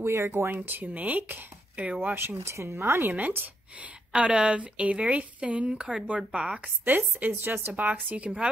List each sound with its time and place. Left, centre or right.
0.0 s speech: right
0.7 s a woman's voice: right
2.4 s speech: right
3.0 s a woman's voice: right
4.1 s speech: right
6.8 s a woman's voice: right